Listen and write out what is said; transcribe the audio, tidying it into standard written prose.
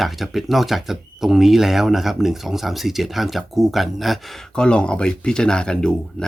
จากจะตรงนี้แล้วนะครับ 1 2 3 4 7 ห้ามจับคู่กันนะก็ลองเอาไปพิจารณากันดูนะ